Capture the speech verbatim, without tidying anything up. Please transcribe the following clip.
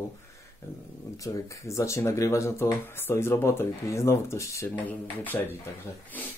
Człowiek zacznie nagrywać, no to stoi z robotą i później znowu ktoś się może wyprzedzić, także.